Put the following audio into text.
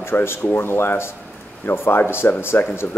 Try to score in the last, 5 to 7 seconds of